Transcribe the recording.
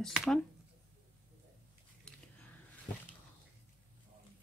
This one.